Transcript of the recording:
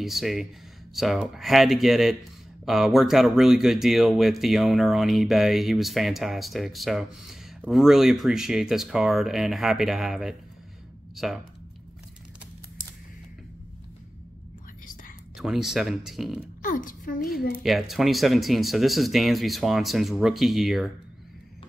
SBC. So had to get it. Worked out a really good deal with the owner on eBay. He was fantastic. So really appreciate this card and happy to have it. So what is that? 2017. Oh, it's from eBay. Yeah, 2017. So this is Dansby Swanson's rookie year.